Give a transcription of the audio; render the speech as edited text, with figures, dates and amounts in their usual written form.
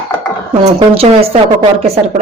మనం కొంచెం వేస్తే ఒక కూరకే సరిపడా.